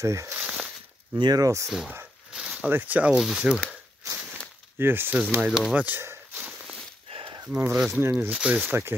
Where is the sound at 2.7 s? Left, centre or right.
Right.